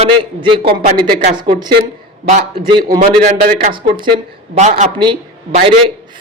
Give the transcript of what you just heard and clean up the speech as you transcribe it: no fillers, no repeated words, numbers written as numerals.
মানে যে কোম্পানিতে কাজ করছেন বা যে ওমানের আন্ডারে কাজ করছেন বা আপনি বাইরে।